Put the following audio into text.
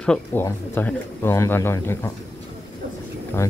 车往在车王站东停靠。